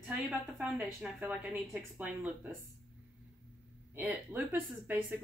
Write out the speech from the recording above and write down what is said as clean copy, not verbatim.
To tell you about the foundation, I feel like I need to explain lupus. Lupus is basically